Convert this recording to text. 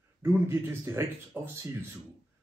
Nun geht es direkt aufs Ziel zu.